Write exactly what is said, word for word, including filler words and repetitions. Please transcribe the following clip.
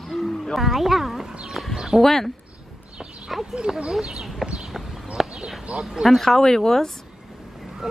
Yeah. When? I don't know. And how it was?